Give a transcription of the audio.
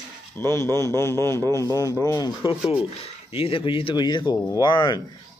Boom boom boom boom boom boom boom. ये देखो ये देखो ये देखो, 1।